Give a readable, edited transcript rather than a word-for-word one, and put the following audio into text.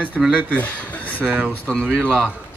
15 leti se je ustanovila.